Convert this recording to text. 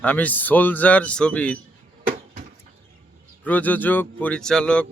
আমি সোলজার ছবির প্রযোজক, পরিচালক।